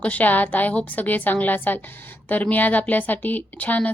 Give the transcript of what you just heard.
कसे आहात? I hope सगळे चांगला असाल. तर मी आज आपल्यासाठी छान.